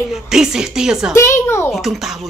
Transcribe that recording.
Tem certeza? Tenho! Então tá, Lu.